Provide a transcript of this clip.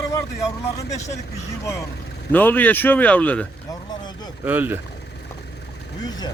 Vardı yavrularını besledik biz yıl boyu onu. Ne oldu, yaşıyor mu yavruları? Yavrular öldü. Öldü. Bu yüzden.